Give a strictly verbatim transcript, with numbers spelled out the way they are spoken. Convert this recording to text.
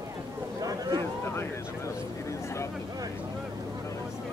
He is dying in the middle. He didn't stop the train.